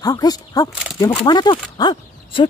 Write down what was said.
Oh guys, oh, dia mau kemana tuh? Oh,